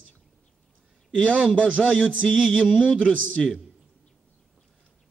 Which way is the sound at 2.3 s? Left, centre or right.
Centre.